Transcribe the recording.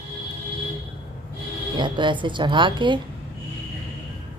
या तो ऐसे चढ़ा के।